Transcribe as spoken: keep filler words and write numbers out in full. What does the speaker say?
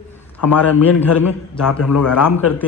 हमारा मेन घर में, जहाँ पे हम लोग आराम करते हैं।